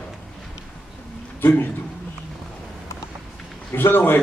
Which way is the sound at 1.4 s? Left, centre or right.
Left.